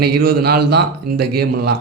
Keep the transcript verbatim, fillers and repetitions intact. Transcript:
இருபது நாள் தான் இந்த கேம்லாம்.